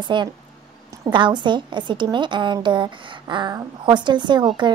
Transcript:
से गांव से सिटी में एंड हॉस्टल से होकर।